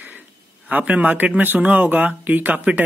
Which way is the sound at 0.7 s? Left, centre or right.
Right.